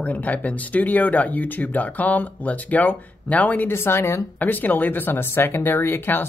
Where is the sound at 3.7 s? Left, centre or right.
Left.